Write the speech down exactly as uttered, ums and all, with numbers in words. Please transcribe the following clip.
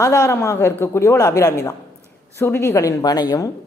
ஆதாரமாக இருக்கக்கூடியவள் அபிராமி தான். சுருதிகளின் பனையும்.